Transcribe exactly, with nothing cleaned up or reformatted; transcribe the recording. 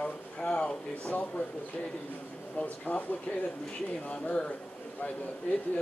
How a self-replicating, most complicated machine on Earth by the atheist.